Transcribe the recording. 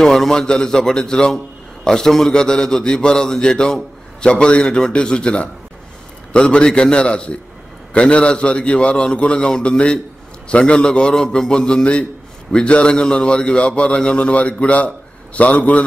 హనుమాన్ చాలీసా పఠించడం, అష్టమూలికా తైలంతో దీపారాధన చేయటం చెప్పదగినటువంటి సూచన. తదుపరి కన్యారాశి. కన్యారాశి వారికి ఈ వారం అనుకూలంగా ఉంటుంది. సంఘంలో గౌరవం పెంపొందుతుంది. విద్యారంగంలోని వారికి, వ్యాపార రంగంలోని వారికి కూడా సానుకూల.